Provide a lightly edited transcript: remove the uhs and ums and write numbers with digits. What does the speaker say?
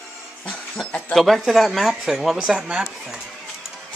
Go back to that map thing. What was that map thing?